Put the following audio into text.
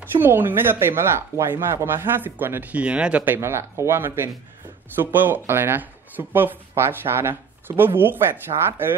ชั่วโมงหนึ่งน่าจะเต็มแล้วล่ะ ไวมากประมาณ 50 กว่านาทีน่าจะเต็มแล้วล่ะ เพราะว่ามันเป็น ซูเปอร์อะไรนะ super fast charge นะ SuperVOOC Flash Charge.